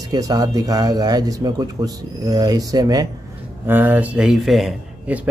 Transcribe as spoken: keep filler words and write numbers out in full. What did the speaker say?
के साथ दिखाया गया है, जिसमें कुछ कुछ हिस्से में सहीफ़े हैं। इस।